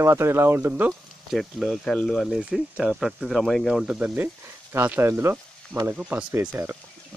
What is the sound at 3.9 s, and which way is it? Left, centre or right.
Speech, right.